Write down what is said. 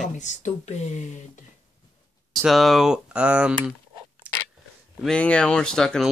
Call me stupid. So, me and Gavin were stuck in a